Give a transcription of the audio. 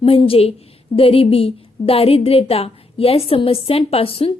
म्हणजे गरिबी, दारिद्र्यता या समस्यांपासून.